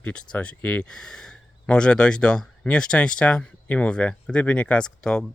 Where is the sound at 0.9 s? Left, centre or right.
Centre.